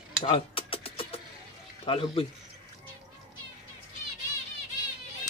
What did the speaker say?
تعال تعال حبي.